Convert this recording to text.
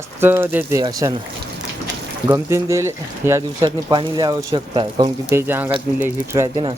जास्त देते अशानं. गमतीन दिले या दिवसात पाणी लय आवश्यकता आहे, काऊन की त्याच्या अंगात लय हीट राहते ना.